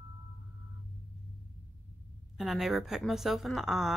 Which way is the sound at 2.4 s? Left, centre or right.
Centre.